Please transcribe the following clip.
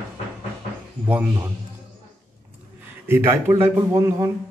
বন্ধন। এই dipole dipole বন্ধন।